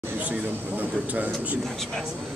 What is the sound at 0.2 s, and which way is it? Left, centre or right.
Speech, right.